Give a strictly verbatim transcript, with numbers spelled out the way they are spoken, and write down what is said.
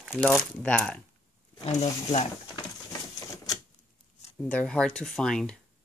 Love that. I love black. They're hard to find.